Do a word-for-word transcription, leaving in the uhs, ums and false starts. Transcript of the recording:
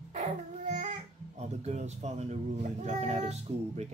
All the girls falling to ruin, dropping out of school, breaking.